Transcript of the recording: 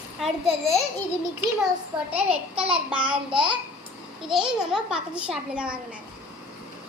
அடுத்தது இது Mickey mouse போட்ட red colour pant. இதே எங்கள் அம்மா பக்கத்து ஷாப்பில் தான் வாங்கினாங்க.